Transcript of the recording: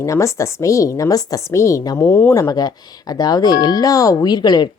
நமஸ்தஸ்மை நமஸ்தஸ்மை நமோ நமக. அதாவது எல்லா உயிர்களுக்கும்.